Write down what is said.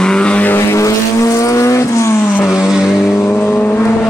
(no speech)